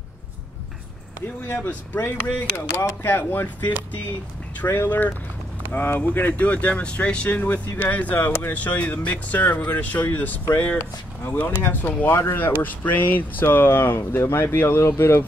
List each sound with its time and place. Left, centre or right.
1.5 s speech: left